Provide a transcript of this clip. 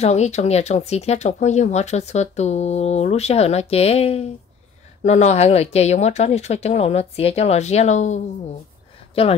Zoo ib tsoom niam tsoom txiv thiab tsoom phooj ywg hmov tshua txhua tus, lub sij hawm no ces no no heev lawm ces yuav muab tsob niag tshuaj ceeb laus no txiav coj los ziab lauj. Coj los.